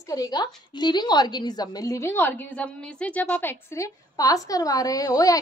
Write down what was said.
करेगा living organism में। Living organism में से जब आप एक्सरे पास करवा रहे हो या।